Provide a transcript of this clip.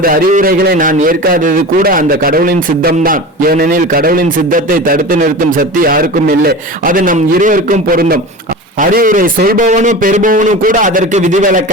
அறிவுரைகளை நான் ஏற்காதது கூட அந்த கடவுளின் சித்தம்தான். ஏனெனில் கடவுளின் சித்தத்தை தடுத்து நிறுத்தும் சக்தி யாருக்கும் இல்லை. அது நம் இருவருக்கும் பொருந்தும். அறிவுரை சொல்பவனும் பெறுபவனும் கூட அதற்கு விதிவிலக்கு.